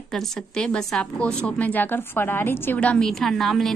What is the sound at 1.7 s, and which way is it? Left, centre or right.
A woman's voice, left.